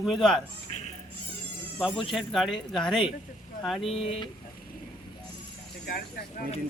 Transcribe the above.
उमेदवार बाबूशेठ घारे आणि.